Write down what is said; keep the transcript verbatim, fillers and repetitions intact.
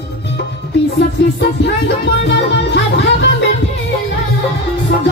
पीसा पीसा भांग पड़ल हाथवा में ठेला।